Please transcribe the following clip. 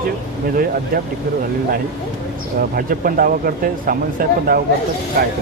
उमेदवारी अद्याप डिक्लेअर झालेली नाही. भाजप पण दावा करते, सामंत साहेब पण दावा करतात, काय?